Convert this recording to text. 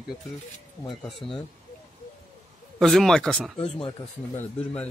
Götürür maykasını. Özünün maykasını. Öz maykasını, bəli, bürməli.